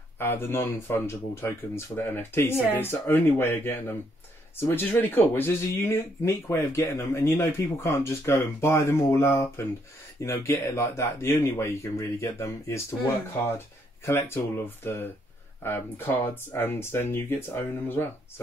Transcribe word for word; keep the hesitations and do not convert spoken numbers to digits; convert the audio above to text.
Uh, the non-fungible tokens for the N F T. So Yeah. it's the only way of getting them. So which is really cool, which is a unique, unique way of getting them. And you know, people can't just go and buy them all up and, you know, get it like that. The only way you can really get them is to work Mm. hard, collect all of the um, cards, and then you get to own them as well. So.